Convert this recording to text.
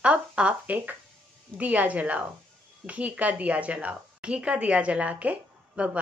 अब आप एक दिया जलाओ, घी का दिया जलाओ। घी का दिया जला के भगवान।